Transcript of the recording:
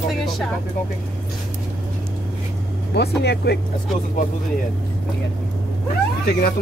Thing is sharp. Boss in here quick. As close as possible to the head. You taking that too